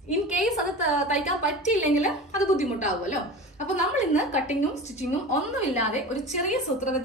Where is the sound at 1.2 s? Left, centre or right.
Left.